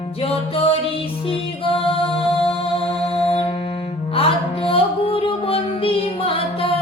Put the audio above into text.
যত ঋষিগণ, আদ্য গুরু বন্দি মাতা।